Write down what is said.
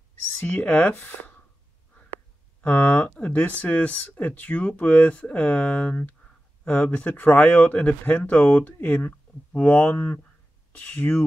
CF. This is a tube with a triode and a pentode in one tube.